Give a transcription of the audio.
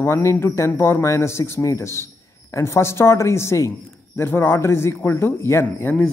1 into 10 power minus 6 meters. And first order is saying, therefore order is equal to n. N is